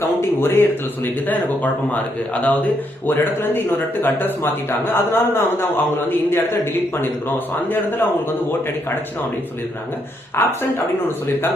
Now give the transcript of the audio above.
Counting ஒரே இடத்துல சொல்லிட்டு தான் எனக்கு குழப்பமா இருக்கு. அதாவது ஒரு இடத்துல இருந்து இன்னொரு இடத்துக்கு அட்ரஸ் மாத்திட்டாங்க, அதனால நான் வந்து அவங்களை வந்து இந்த இடத்துல டிலீட் பண்ணிருக்கிறோம், ஸோ அந்த இடத்துல அவங்களுக்கு வந்து ஓட்டு ஐடி கிடைச்சிடும் அப்படின்னு சொல்லியிருக்காங்க. ஆப்சென்ட் அப்படின்னு ஒன்று சொல்லியிருக்காங்க.